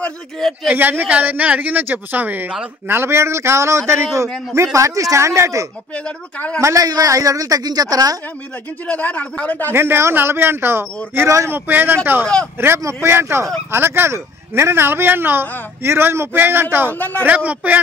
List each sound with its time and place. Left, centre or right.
0.4 s speech: centre
0.7 s speech: right
2.9 s a man's voice: right
5.9 s speech: centre
6.6 s speech: right
8.8 s speech: centre
9.7 s a man's voice: right
17.0 s speech: centre
17.3 s speech: centre